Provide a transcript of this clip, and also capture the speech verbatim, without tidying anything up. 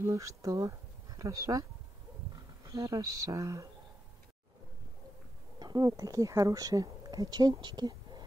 Ну что, хороша? Хороша. Вот такие хорошие кочанчики.